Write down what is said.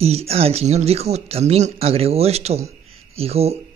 Y el Señor dijo, también agregó esto, dijo,